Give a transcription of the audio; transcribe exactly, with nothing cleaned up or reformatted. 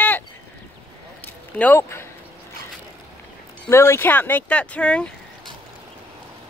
Nope. Lily can't make that turn.